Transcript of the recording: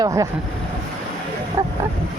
बघा.